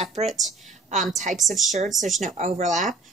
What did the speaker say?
Separate types of shirts. There's no overlap.